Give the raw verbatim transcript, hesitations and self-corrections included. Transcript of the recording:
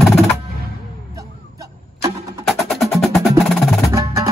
(no speech)